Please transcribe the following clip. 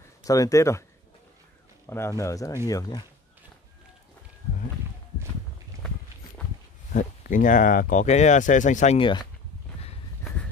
Sắp đến Tết rồi. Hoa đào nở rất là nhiều nhá. Đấy. Cái nhà có cái xe xanh xanh kìa.